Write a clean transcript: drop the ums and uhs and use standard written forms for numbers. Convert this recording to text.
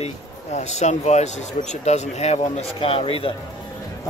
Sun visors, which it doesn't have on this car either.